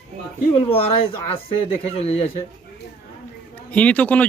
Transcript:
কি বলবো, আড়াই আসছে, দেখে চলে যাচ্ছে। ইনি তো কোনো।